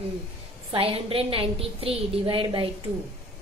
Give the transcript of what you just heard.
593 divide by 2.